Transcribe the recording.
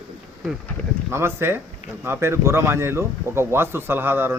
నమస్తే, నా పేరు గుర్రమాంజనేయులు, ఒక వాస్తు సలహాదారు.